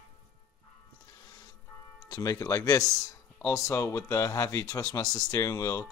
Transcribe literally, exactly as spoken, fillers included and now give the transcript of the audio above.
To make it like this. Also with the heavy Thrustmaster steering wheel.